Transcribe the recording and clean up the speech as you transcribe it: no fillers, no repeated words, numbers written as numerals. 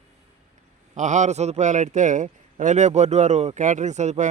ఆహార సదుపాయాలు అయితే రైల్వే బోర్డు వారు క్యాటరింగ్ సదుపాయం.